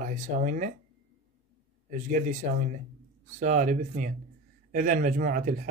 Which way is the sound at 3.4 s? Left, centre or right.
Right.